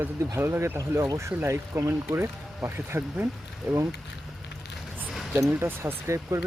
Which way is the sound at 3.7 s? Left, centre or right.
Centre.